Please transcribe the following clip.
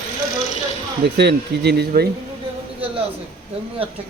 দেখছেন কি জিনিস ভাই? আছে।